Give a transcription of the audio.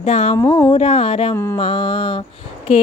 వద్దామురారమ్మా.